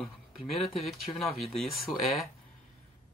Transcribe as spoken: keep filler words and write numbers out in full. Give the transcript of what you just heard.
Primeira T V que tive na vida. Isso é.